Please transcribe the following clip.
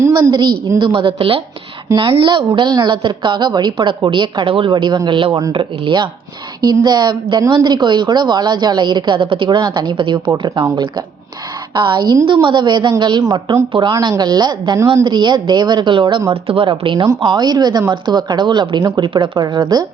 தன்வந்திரி இந்து மதத்தில் நல்ல உடல் நலத்திற்காக வழிபடக்கூடிய கடவுள் வடிவங்களில் ஒன்று இல்லையா? இந்த தன்வந்திரி கோயில் கூட வாலாஜால இருக்குது. அதை பற்றி கூட நான் தனிப்பதிவு போட்டிருக்கேன் உங்களுக்கு. இந்து மத வேதங்கள் மற்றும் புராணங்களில் தன்வந்திரிய தேவர்களோட மருத்துவர் அப்படின்னும் ஆயுர்வேத மருத்துவ கடவுள் அப்படின்னு குறிப்பிடப்படுறது.